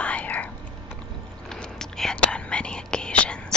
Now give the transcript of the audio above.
Fire, and on many occasions.